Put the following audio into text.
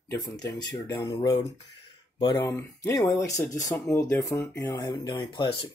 different things here down the road. But anyway, like I said, just something a little different. You know, I haven't done any plastic.